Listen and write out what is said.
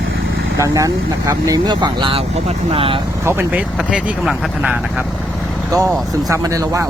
ดังนั้นนะครับในเมื่อฝั่งลาวเขาพัฒนาเขาเป็นประเทศที่กำลังพัฒนานะครับ ก็ซึมซับมาได้แล้วว่า